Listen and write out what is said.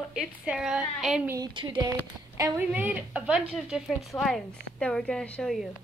It's Sarah and me today, and we made a bunch of different slimes that we're going to show you.